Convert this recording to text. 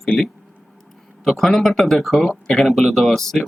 ফেলি। তো খ নম্বরটা দেখো, এখানে বলে দেওয়া আছে।